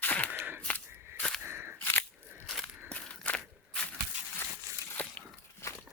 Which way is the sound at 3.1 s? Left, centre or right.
Centre.